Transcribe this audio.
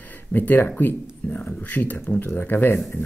Metterà qui all'uscita appunto della caverna.